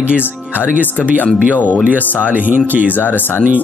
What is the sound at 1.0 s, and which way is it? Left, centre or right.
Speech, right.